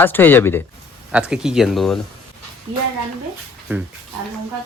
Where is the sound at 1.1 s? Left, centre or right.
Centre.